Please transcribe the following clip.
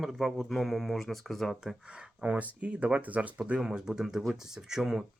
Два в одному, можна сказати. Ось, і давайте зараз подивимось, будемо дивитися, в чому.